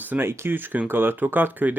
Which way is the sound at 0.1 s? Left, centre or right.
Right.